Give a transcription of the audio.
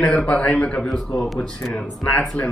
अगर पढ़ाई में कभी उसको कुछ स्नैक्स लेना।